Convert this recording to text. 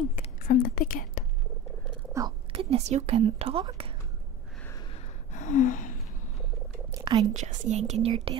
From the thicket. Oh, goodness, you can talk? I'm just yanking your tail.